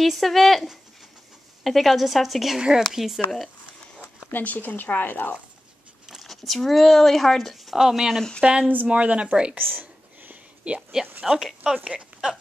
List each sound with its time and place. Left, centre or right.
0.0 s a woman's voice: centre
4.3 s speech: left
6.2 s speech: centre
7.7 s speech: centre
8.4 s speech: right
9.6 s a sound: right
10.6 s speech: right
11.2 s speech: centre
12.1 s a sound: right